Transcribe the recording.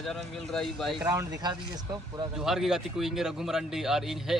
में मिल रही bike. Background दिखा दीजिए इसको पूरा। जोहार गे गाती को, इंगे रघु मरांडी और इन है।